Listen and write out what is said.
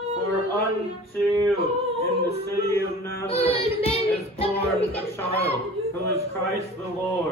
For unto you in the city of Nazareth is born a child, who is Christ the Lord.